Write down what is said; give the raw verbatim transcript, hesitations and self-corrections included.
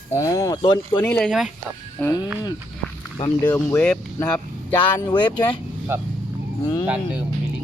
อ๋อตัวตัวนี้เลยใช่ไหม ครับ อืมปั๊มเดิมเวฟนะครับ จานเวฟใช่ไหม ครับ อืม การเดิมฟิลิง.